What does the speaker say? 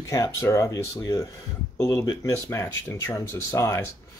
Caps are obviously a little bit mismatched in terms of size.